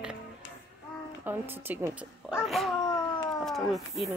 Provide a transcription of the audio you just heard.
I want to take them to the park after we've eaten.